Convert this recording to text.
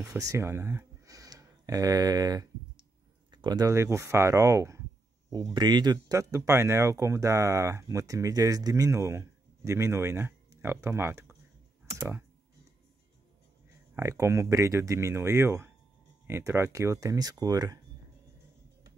Funciona, né? Quando eu ligo o farol, o brilho tanto do painel como da multimídia eles diminuem, né? É automático. Só. Aí como o brilho diminuiu, entrou aqui o tema escuro.